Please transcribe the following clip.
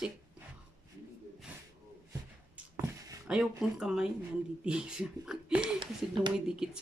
Ayaw kong kamay nandito. Kasi dumidikit.